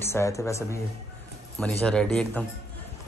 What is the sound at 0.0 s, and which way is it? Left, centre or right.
A man's voice, centre.